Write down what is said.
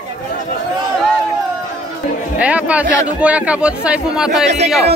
É, rapaziada, o boi acabou de sair pro mato aí, ó.